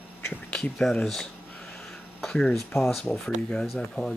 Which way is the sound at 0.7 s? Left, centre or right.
Centre.